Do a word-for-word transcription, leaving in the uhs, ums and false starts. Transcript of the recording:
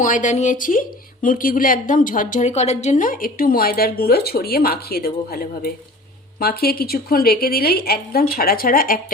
ময়দা নিয়েছি। মুরগিগুলো একদম ঝরঝরে করার জন্য একটু ময়দার গুঁড়ো ছড়িয়ে মাখিয়ে দেবো ভালোভাবে। মাখিয়ে কিছুক্ষণ রেখে দিলেই একদম ছাড়া ছাড়া একটা।